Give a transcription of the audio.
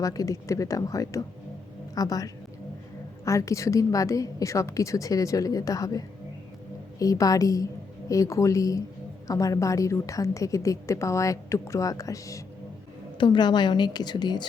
বাবাকে দেখতে পেতাম হয়তো আবার। আর কিছুদিন বাদে এসব কিছু ছেড়ে চলে যেতে হবে। এই বাড়ি, এই গলি, আমার বাড়ির উঠান থেকে দেখতে পাওয়া এক টুকরো আকাশ। তোমরা আমায় অনেক কিছু দিয়েছ।